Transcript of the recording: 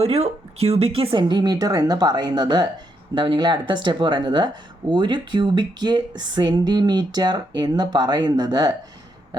ഒരു cubic centimetre എന്ന് പറയുന്നത് എന്താ നിങ്ങളെ അടുത്ത സ്റ്റെപ്പ് പറയുന്നത്? ഒരു ക്യൂബിക് സെൻറ്റിമീറ്റർ എന്ന് പറയുന്നത്.